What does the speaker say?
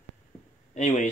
Anyways.